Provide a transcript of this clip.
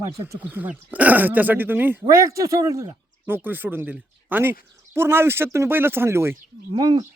मारतात, कुठे मारतात. त्यासाठी तुम्ही वैयक्तिक सोडून दिला. नोकरी सोडून दिली आणि पूर्ण आयुष्यात तुम्ही बैलच आणली होय? मग.